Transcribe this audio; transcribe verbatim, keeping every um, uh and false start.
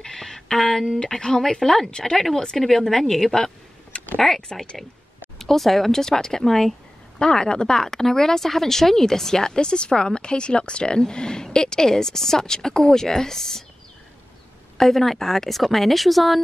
And I can't wait for lunch. I don't know what's gonna be on the menu, but very exciting. Also, I'm just about to get my bag out the back and I realised I haven't shown you this yet. This is from Katie Loxton. It is such a gorgeous overnight bag. It's got my initials on.